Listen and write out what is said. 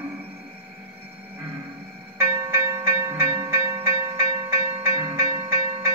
(no speech)